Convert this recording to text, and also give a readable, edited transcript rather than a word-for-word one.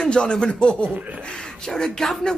On them and all. So the governor